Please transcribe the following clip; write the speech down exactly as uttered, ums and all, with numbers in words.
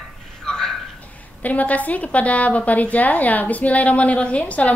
Silakan. Terima kasih kepada Bapak Rizal. Ya, bismillahirrahmanirrahim. Salam.